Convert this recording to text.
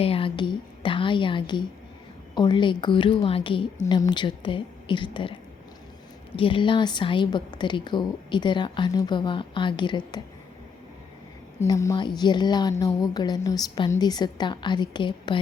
ಆಗಿ, ತಾಯಾಗಿ, ಒಳ್ಳೆ ಗುರುವಾಗಿ ನಮ್ಮ ಜೊತೆ ಇರ್ತಾರೆ. ಎಲ್ಲ ಸಾಯಿ ಭಕ್ತರಿಗೂ ಇದರ ಅನುಭವ ಆಗಿರುತ್ತೆ. ನಮ್ಮ ಎಲ್ಲ ನೋವುಗಳನ್ನು ಸ್ಪಂದಿಸುತ್ತಾ ಅದಕ್ಕೆ.